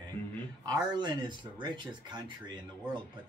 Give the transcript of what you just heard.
Ireland is the richest country in the world, but